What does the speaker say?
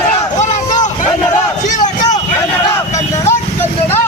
ಹೋರಾಟ, ಕನ್ನಡ, ಚೀರಾಟ, ಕನ್ನಡ, ಕನ್ನಡ.